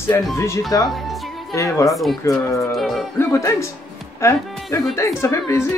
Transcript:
Cell, Vegeta. Et voilà, donc le Gotenks, hein, le Gotenks, ça fait plaisir.